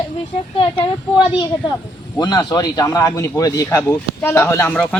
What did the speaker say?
বিষাক্ত, এটা আমি পোড়া দিয়ে খেতে হবে। ও না, সরি, এটা আমরা আগুনে পড়ে দিয়ে খাবো। চলো। তাহলে আমরা ওখানে।